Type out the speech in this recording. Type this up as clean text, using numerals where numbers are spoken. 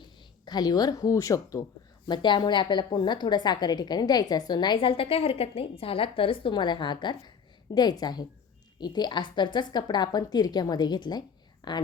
खालीवर होऊ शकतो. मग त्यामुळे आपल्याला पुन्हा थोडासा आकार या ठिकाणी द्यायचा असतो. नाही झाला तर काही हरकत नाही, झाला तरच तुम्हाला हा आकार द्यायचा आहे. इथे अस्तरचाच कपडा आपण तिरक्यामध्ये घेतला आहे. आणि